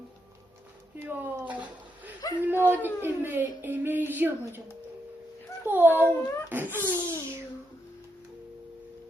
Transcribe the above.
Ya. Hadi emeği yapacağım. Wow.